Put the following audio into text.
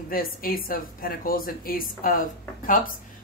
This Ace of Pentacles and Ace of Cups.